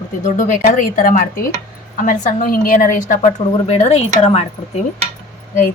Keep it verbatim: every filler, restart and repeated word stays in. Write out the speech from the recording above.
ದೊಡ್ಡ ಬೇಕಾದ್ರೆ ಈ ಥರ ಮಾಡ್ತೀವಿ. ಆಮೇಲೆ ಸಣ್ಣ ಹಿಂಗೆ ಏನಾರ ಇಷ್ಟಪಟ್ಟು ಹುಡುಗರು ಬೇಡಿದ್ರೆ ಈ ಥರ ಮಾಡ್ಕೊಡ್ತೀವಿ. ಈ.